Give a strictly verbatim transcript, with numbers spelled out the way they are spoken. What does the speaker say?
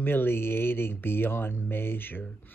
Humiliating beyond measure.